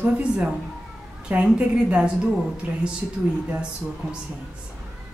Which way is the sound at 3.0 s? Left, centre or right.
Right.